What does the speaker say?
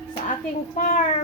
Sa aking farm.